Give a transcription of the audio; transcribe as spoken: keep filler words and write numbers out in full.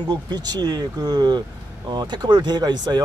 비치 그 어, 테크볼 대회가 있어요.